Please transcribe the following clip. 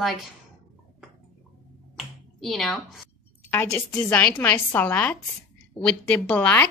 Like, you know, I just designed my salad with the black.